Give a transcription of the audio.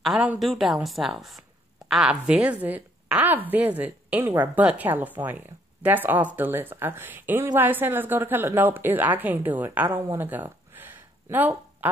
I don't do down south. I visit anywhere but California. That's off the list. Anybody saying let's go to California? Nope, I can't do it. I don't want to go. Nope.